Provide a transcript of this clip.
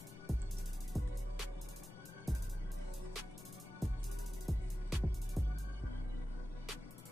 (no speech)